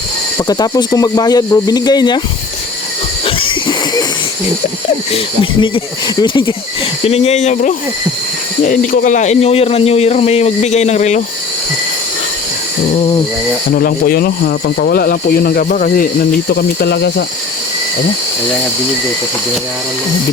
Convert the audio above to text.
Pagkatapos kong magbayad, bro, binigay niya. Binigay niya, bro. Yeah, hindi ko akalain, New Year na New Year may magbigay ng relo. So, ano lang po yun, no? Pangpawala lang po yun ng kaba kasi nandito kami talaga sa ano? Kaya nga binigay kasi binayaran mo.